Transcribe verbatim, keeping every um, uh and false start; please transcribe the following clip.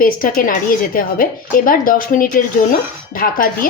পেস্টটাকে নাড়িয়ে যেতে হবে। এবার দশ মিনিটের জন্য ঢাকা দিয়ে।